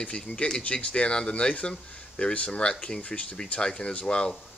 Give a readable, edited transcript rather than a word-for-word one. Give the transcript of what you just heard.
If you can get your jigs down underneath them, there is some rat kingfish to be taken as well.